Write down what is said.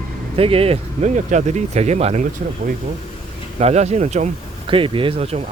되게 능력자들이 되게 많은 것처럼 보이고 나 자신은 좀 그에 비해서 좀.